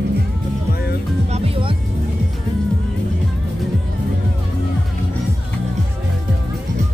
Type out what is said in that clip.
Bobby, you want?